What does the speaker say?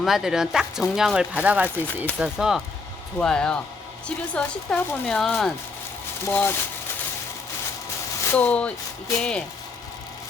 엄마들은 딱 정량을 받아갈 수 있어서 좋아요. 집에서 씻다 보면 뭐 또 이게.